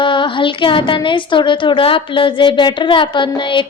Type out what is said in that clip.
हलक्या हातानेच थोडं थोडं आपलं जे बॅटर आपण एक.